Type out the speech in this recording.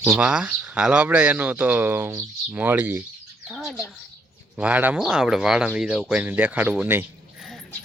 વાહ, હાલો આપણે એનું તો મળીએ વાડામાં. આપણે વાડામાં ઈ કોઈને દેખાડવું નહીં.